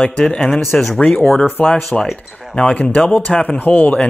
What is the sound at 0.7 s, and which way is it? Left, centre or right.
Speech, centre.